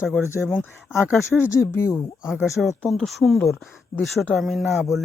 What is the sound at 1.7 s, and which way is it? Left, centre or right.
Speech, left.